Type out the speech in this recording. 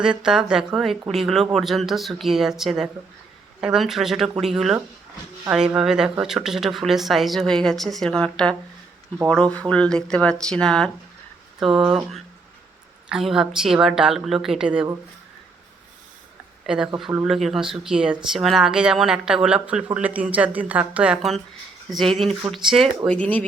রোদের তাপ দেখো, এই কুড়িগুলো পর্যন্ত শুকিয়ে যাচ্ছে। দেখো একদম ছোটো ছোটো কুড়িগুলো, আর এইভাবে দেখো ছোটো ছোটো ফুলের সাইজও হয়ে গেছে, সেরকম একটা বড় ফুল দেখতে পাচ্ছি না আর। তো আমি ভাবছি এবার ডালগুলো কেটে দেবো। এ দেখো ফুলগুলো কীরকম শুকিয়ে যাচ্ছে, মানে আগে যেমন একটা গোলাপ ফুল ফুটলে 3-4 দিন থাকতো, এখন যেই দিন ফুটছে ওই দিনই।